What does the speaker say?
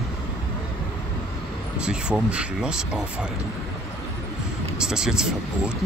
Sich vorm Schloss aufhalten. Ist das jetzt verboten?